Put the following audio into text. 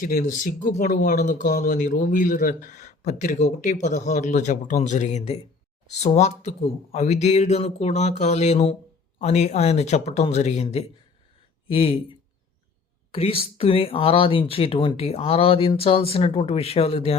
నేను సిగ్గుపడువాడను కాను అని రోమీయుల పత్రిక 1:16లో చెప్పటం జరిగింది. సువార్తకు అవిధేయుడను కూడా కాలేను అని ఆయన చెప్పటం జరిగింది. ఈ క్రీస్తుని ఆరాధించాల్సినటువంటి విషయాలు.